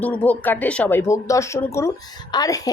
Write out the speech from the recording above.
দুর্ভোগ কাটে। সবাই ভোগ দর্শন করুন। আর হ্যাঁ।